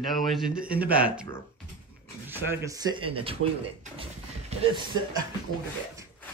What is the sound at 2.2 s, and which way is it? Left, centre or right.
Speech, centre.